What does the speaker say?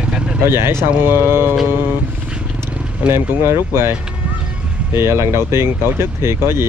Trao giải xong anh em cũng rút về. Thì lần đầu tiên tổ chức thì có gì.